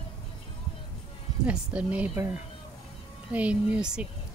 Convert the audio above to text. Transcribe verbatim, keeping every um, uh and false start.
That's the neighbor playing music.